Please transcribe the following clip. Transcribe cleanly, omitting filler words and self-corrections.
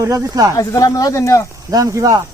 দিছিলাম। আচ্ছা, তাহলে আপনারা দেন না। দাম কিবা।